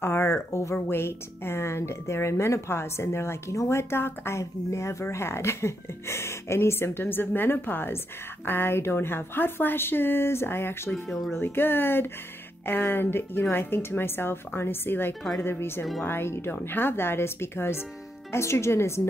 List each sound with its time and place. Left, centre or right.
0.0 s speech: left
4.4 s a woman's voice: left
11.1 s speech: centre
11.3 s a woman's voice: left